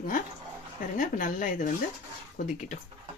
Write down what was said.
பாருங்க, இப்போ நல்லா இது வந்து கொதிக்கட்டும்.